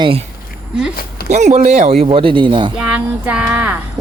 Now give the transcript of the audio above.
ยังบ่แล้วอยู่บ่ได้นี่นะ ยังจ้า